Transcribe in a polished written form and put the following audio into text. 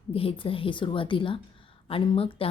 घ्यायचं आहे सुरुवातीला आणि मग त्या.